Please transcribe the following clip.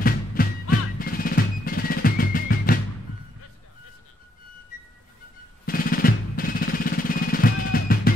(no speech)